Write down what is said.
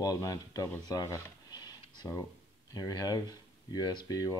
Wall mounted double socket. So here we have USB.